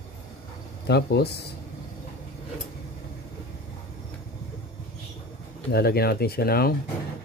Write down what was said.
Tapos lalagyan natin siya ng